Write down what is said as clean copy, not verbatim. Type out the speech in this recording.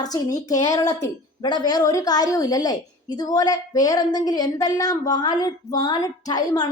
ചെയ്യുന്നത് ഈ കേരളത്തിൽ ഇവിടെ വേറെ ഒരു കാര്യവും ഇല്ലല്ലേ? ഇതുപോലെ വേറെന്തെങ്കിലും എന്തെല്ലാം വാലിഡ് ടൈമാണ്.